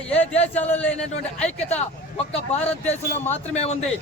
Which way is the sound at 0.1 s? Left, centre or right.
Centre.